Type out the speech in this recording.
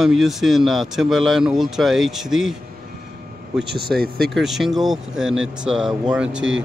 I'm using Timberline UltraHD, which is a thicker shingle, and it's warranty